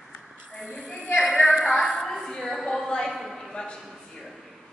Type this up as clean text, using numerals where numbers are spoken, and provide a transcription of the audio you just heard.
If you could get rear crosses, your whole life would be much easier.